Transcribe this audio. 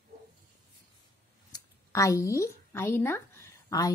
ஐ, Aina.